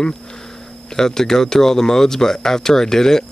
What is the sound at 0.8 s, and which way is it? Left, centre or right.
Speech, centre.